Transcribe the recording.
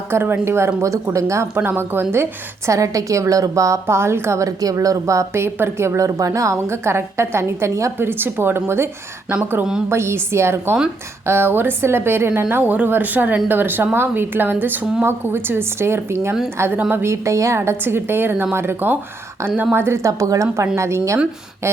Locker வண்டி வரும்போது கொடுங்க. அப்போ நமக்கு வந்து சிரட்டைக்கு எவ்வளோ ரூபா, பால் கவருக்கு எவ்வளோ ரூபா, பேப்பருக்கு எவ்வளோ ரூபான்னு அவங்க கரெக்டாக தனித்தனியாக பிரித்து போடும்போது நமக்கு ரொம்ப ஈஸியாக இருக்கும். ஒரு சில பேர் என்னென்னா ஒரு வருஷம் 2 வருஷமாக வீட்டில் வந்து சும்மா குவிச்சு வச்சுட்டே இருப்பீங்க. அது நம்ம வீட்டையே அடைச்சிக்கிட்டே இருந்த மாதிரி இருக்கும். அந்த மாதிரி தப்புகளும் பண்ணாதீங்க.